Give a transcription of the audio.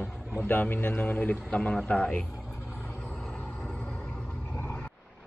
Madami na naman ulit ng mga tae.